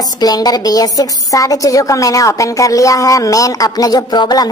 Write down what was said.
Splendor BS6 सारी चीजों को मैंने ओपन कर लिया है। मेन अपने जो प्रॉब्लम।